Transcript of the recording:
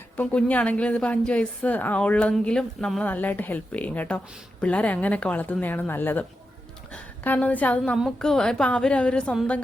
ഇപ്പം കുഞ്ഞാണെങ്കിലും ഇതിപ്പോൾ 5 വയസ്സ് ഉള്ളെങ്കിലും നമ്മൾ നല്ലതായിട്ട് ഹെൽപ്പ് ചെയ്യും കേട്ടോ. പിള്ളേരെ അങ്ങനെയൊക്കെ വളർത്തുന്നതാണ് നല്ലത്. കാരണം എന്ന് വെച്ചാൽ അത് നമുക്ക് ഇപ്പം അവരവർ സ്വന്തം.